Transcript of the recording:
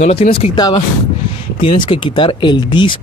No la tienes quitada, tienes que quitar el disco.